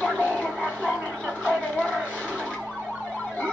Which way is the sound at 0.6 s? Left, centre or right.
Right.